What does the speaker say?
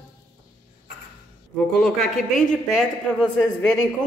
Vou colocar aqui bem de perto para vocês verem como